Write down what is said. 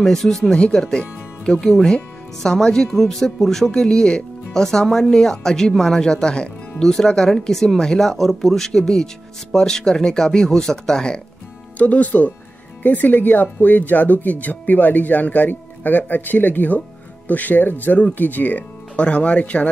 महसूस नहीं करते, क्योंकि उन्हें सामाजिक रूप से पुरुषों के लिए असामान्य या अजीब माना जाता है। दूसरा कारण किसी महिला और पुरुष के बीच स्पर्श करने का भी हो सकता है। तो दोस्तों, कैसी लगी आपको ये जादू की झप्पी वाली जानकारी? अगर अच्छी लगी हो तो शेयर जरूर कीजिए और हमारे चैनल।